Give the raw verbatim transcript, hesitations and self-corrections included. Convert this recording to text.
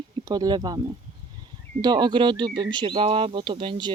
I podlewamy. Do ogrodu bym się bała, bo to będzie.